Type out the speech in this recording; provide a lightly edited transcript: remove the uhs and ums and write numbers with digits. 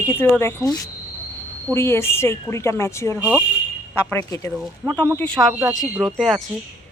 এটিতেও দেখুন কুড়ি এসছে, এই কুড়িটা ম্যাচিওর হোক, তারপরে কেটে দেবো। মোটামুটি সব গাছই গ্রোথে আছে।